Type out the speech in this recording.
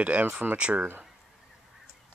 M for mature.